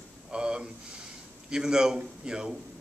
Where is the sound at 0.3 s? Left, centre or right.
Centre.